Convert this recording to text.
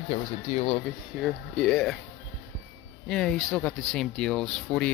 There was a deal over here. Yeah. Yeah, you still got the same deals. 48.